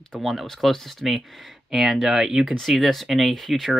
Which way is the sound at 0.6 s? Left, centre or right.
Centre.